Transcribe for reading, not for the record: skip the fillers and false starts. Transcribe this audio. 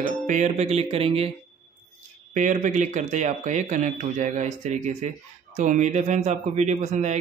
Pair पे click करेंगे, pair पे क्लिक करते ही आपका ये कनेक्ट हो जाएगा इस तरीके से। तो उम्मीद है फ्रेंड्स आपको वीडियो पसंद आएगी।